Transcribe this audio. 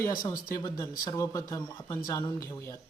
या संस्थेबद्दल सर्वप्रथम आपण जाणून घेऊयात.